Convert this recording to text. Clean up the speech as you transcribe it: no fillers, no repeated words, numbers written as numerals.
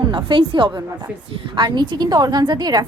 না, ফেন্সি হবে ওড়নাটা। আর নিচে কিন্তু অর্গানজা দিয়ে।